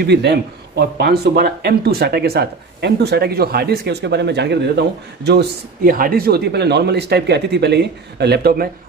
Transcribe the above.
GB RAM और 512 M2 साटा के साथ। M2 साटा की जो हार्ड डिस्क है उसके बारे में जानकारी दे देता हूँ। जो ये हार्ड डिस्क जो होती है पहले नॉर्मल इस टाइप की आती थी पहले ये लैपटॉप में।